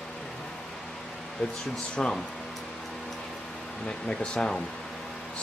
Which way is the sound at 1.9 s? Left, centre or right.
Centre.